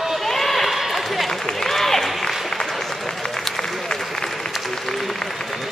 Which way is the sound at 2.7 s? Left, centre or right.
Centre.